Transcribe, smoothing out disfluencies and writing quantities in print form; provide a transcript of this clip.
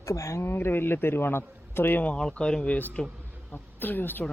ഭയങ്കര വലിയ തെരുവാണ്. അത്രയും ആൾക്കാരും വേസ്റ്റും അത്ര വേസ്റ്റും.